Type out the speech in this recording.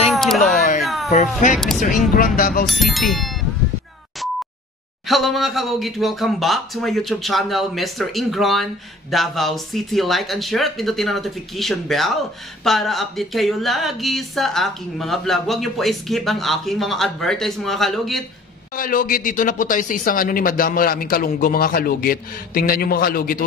Thank you, Lord. Perfect, Mr. Ingrown, Davao City. Hello mga kalugit! Welcome back to my YouTube channel, Mr. Ingrown, Davao City. Like and share at pindutin ang notification bell para update kayo lagi sa aking mga vlog. Huwag niyo po skip ang aking mga advertise, mga kalugit. Mga kalugit, dito na po tayo sa isang ano ni Madam, maraming kalunggo, mga kalugit. Tingnan niyo, mga kalugit.